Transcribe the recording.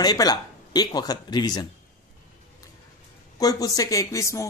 પણ એ પહેલા એક વખત રિવિઝન. કોઈ પૂછશે કે 21મો.